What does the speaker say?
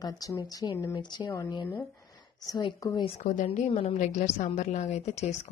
పచ్చిమిర్చి, ఎండుమిర్చి, onion. So ఎక్కువ వేసుకోదండి, మనం రెగ్యులర్ సాంబార్ లాగా అయితే చేసుకో.